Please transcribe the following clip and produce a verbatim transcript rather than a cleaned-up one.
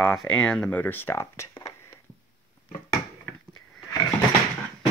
Off and the motor stopped.